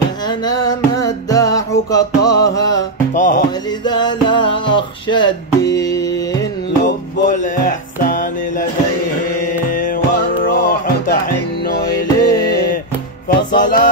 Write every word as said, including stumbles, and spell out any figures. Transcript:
أنا مداحك طه، طه. ولذا لا أخشى الدين. لب الإحسان لديه والروح تحن إليه، فصلاة.